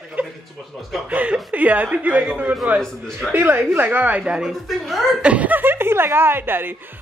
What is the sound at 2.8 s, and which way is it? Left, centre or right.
Speech, centre.